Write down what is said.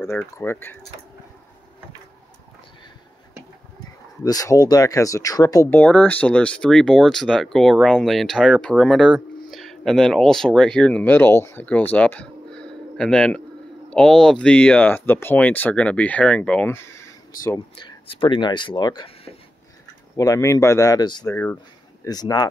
There quick. This whole deck has a triple border, so there's three boards that go around the entire perimeter, and then also right here in the middle it goes up, and then all of the points are going to be herringbone, so it's a pretty nice look. What I mean by that is there is not